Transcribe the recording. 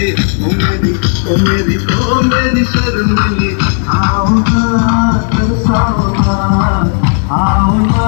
ओ मेरी, ओ मेरी, ओ मेरी शर्मिली, आओ ना तरसाओ ना, आओ ना।